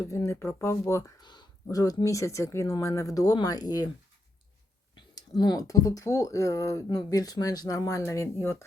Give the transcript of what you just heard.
Щоб він не пропав, бо вже от місяць, як він у мене вдома, і, ну, тьфу-тьфу, ну, більш-менш нормально він. І от.